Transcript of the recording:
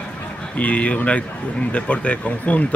Y un deporte de conjunto.